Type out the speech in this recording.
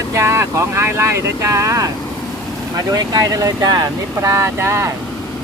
จ้าของไฮไลท์นะจ้า มาดูใกล้ๆได้เลยจ้านี่ปลาจ้า